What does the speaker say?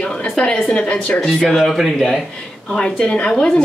Honest. That is an adventure. Did you go to the opening day? Oh, I didn't. I wasn't.